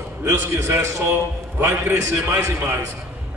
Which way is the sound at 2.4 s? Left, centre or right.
Right.